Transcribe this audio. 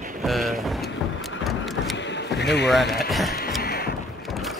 You know where I'm at.